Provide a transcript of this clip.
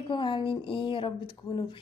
ازيكم عاملين إيه؟ يا رب تكونوا بخير.